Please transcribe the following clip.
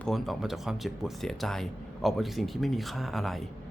พ้นออกมาจากความเจ็บปวดเสียใจ ออกมาจากสิ่งที่ไม่มีค่าอะไร